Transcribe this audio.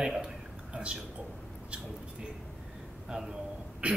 ないかという話をこう持ち込んできて、